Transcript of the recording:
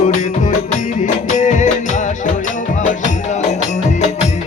তোর পিরিতে লাশ হইয়া ভাসিলাম নদীতে।